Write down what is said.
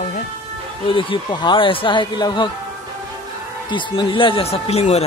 है। वो देखिए पहाड़ ऐसा है कि लगभग 30 मंजिला जैसा फीलिंग हो रहा है।